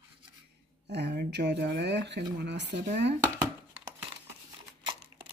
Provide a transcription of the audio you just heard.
جا داره، خیلی مناسبه.